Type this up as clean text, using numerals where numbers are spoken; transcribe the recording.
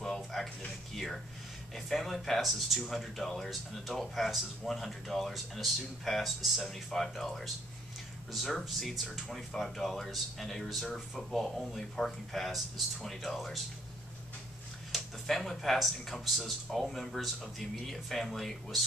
12 academic year. A family pass is $200, an adult pass is $100, and a student pass is $75. Reserved seats are $25, and a reserved football-only parking pass is $20. The family pass encompasses all members of the immediate family with